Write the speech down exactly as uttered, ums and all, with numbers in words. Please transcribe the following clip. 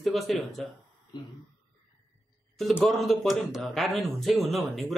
त्यो कसरी हुन्छ? त्यसले त गर्नु त पऱ्यो नि त, कार्यान्वयन हुन्छ कि हुन्न भन्ने कुरा।